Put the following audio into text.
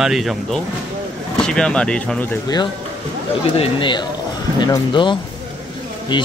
마리 정도, 10여 마리 전후 되고요. 여기도 있네요. 이놈도.